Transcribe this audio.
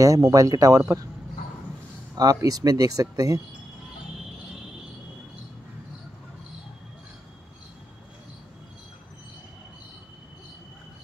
है मोबाइल के टावर पर, आप इसमें देख सकते हैं।